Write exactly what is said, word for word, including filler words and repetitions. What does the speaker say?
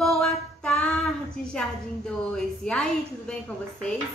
Boa tarde, Jardim dois! E aí, tudo bem com vocês?